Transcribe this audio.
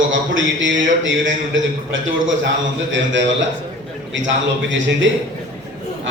ఒకప్పుడు ఈటీవీలో TV9 ఉండేది, ఇప్పుడు ప్రతి ఒక్కడికో ఛానల్ ఉంది. దేవుని దయ వల్ల మీ ఛానల్ ఓపెన్ చేసేయండి.